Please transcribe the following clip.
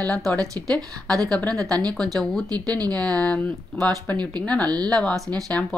எல்லாம் தொடச்சிட்டு அதுக்கப்புறம் இந்த தண்ணியை கொஞ்சம் ஊற்றிட்டு நீங்கள் வாஷ் பண்ணி விட்டிங்கன்னா நல்லா வாசனையாக ஷாம்பு.